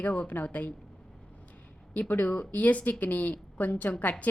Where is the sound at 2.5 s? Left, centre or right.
Left.